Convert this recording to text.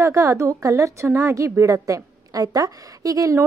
ಆಗ ಅದು ಕಲರ್ ಚೆನ್ನಾಗಿ ಬಿಡತ್ತೆ, ಆಯಿತಾ. ಈಗ ಇಲ್ಲಿ.